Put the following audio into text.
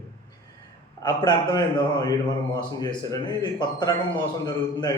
అప్పుడు అర్థమైంది, వీడు మనం మోసం చేశాడని. ఇది కొత్త రకం మోసం జరుగుతుంది.